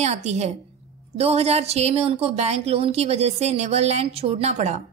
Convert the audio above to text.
आती है। 2006 में उनको बैंक लोन की वजह से नेवरलैंड छोड़ना पड़ा।